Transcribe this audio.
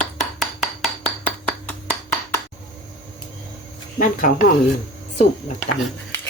บ้านเขาฮ้องหยัง ซุปบ่าตัน